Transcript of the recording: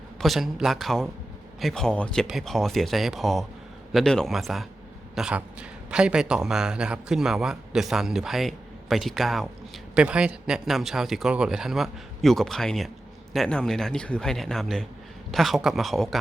เพราะฉะนั้นรักเขาให้พอเจ็บให้พอเสียใจให้พอ แล้วเดินออกมาซะนะครับไพ่ใบต่อมานะครับขึ้นมาว่า The Sun หรือไพ่ใบที่ 9 เป็นไพ่แนะนำชาวราศีกรกฎหลายท่านว่าอยู่กับใครเนี่ยแนะนำเลยนะนี่คือไพ่แนะนำเลย ถ้าเขากลับมาขอโอกาส